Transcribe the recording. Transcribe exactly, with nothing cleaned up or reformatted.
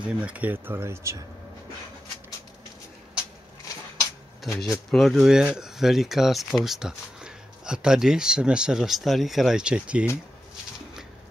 Nevím, jaké je to rajče. Takže plodu je veliká spousta. A tady jsme se dostali k rajčeti.